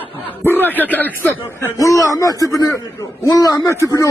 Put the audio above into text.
براكه تاع الكسب، والله ما تبني، والله ما تبنوا.